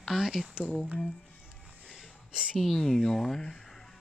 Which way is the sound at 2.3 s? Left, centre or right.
Right.